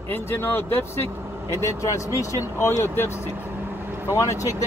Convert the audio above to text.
Engine oil dipstick and then transmission oil dipstick. If I want to check the